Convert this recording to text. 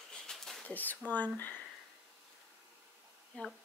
This one. Yep.